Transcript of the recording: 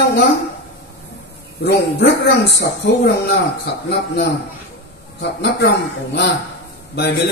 Ong·a, rong·brakrang sapaorangna katnapram ong·a. Bible.